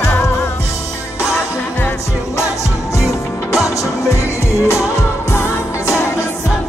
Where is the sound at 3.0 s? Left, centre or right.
Left.